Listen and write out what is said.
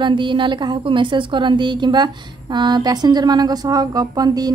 ନହେଲେ କାହାକୁ ମେସେଜ୍ କରନ୍ତି କିମ୍ବା ପ୍ୟାସେଞ୍ଜରମାନଙ୍କ ସହ ଗପନ୍ତି।